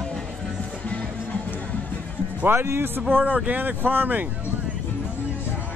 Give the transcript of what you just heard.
Why do you support organic farming?